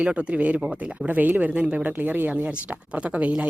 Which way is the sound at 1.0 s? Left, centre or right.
Right.